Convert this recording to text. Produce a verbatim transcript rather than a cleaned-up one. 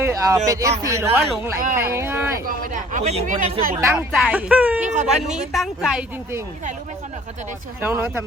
เอ่อเป็น FC หรือว่าหลงไหลใครง่าย ผู้หญิงคนนี้ชื่อบุญ ๆ ตั้งใจ วันนี้ตั้งใจจริง ถ่ายรูปให้เขาหน่อยเขาจะได้เชื่อ ๆ น้องๆทำ